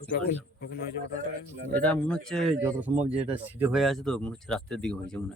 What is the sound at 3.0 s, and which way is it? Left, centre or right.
Speech, right.